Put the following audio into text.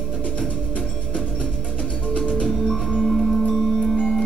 (no speech)